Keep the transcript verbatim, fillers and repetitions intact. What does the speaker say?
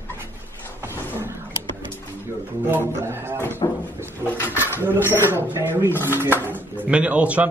What the hell? It looks like they've got berries in here. Minute old tramp.